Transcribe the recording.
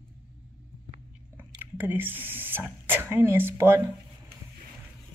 Look at this tiny spot.